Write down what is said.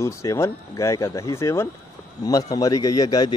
दूध सेवन, गाय का दही सेवन, मस्त हमारी गैया गाय।